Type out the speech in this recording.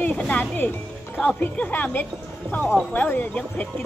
นี่ขนาดนี้เขาเอาพริกแค่5 เม็ดเข้าออกแล้วยังเผ็ดกิน